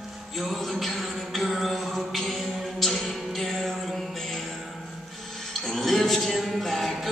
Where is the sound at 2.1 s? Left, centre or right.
Centre.